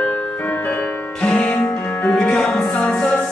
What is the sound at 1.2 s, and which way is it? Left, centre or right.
Music, centre.